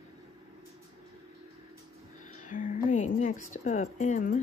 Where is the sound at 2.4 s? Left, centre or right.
Left.